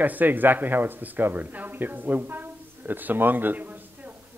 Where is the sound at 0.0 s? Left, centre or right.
Right.